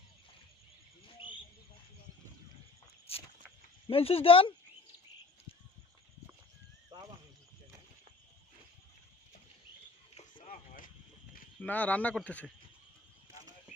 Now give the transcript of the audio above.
Main switch দেন। না, রান্না করতেছে।